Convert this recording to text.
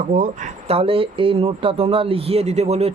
থাকো, তাহলে এই নোটটা তোমরা লিখিয়ে দিতে বলবে।